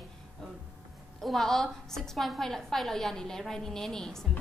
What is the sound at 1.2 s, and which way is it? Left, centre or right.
A woman's voice, centre.